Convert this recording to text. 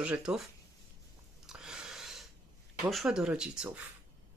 Pasożytów. Poszła do rodziców.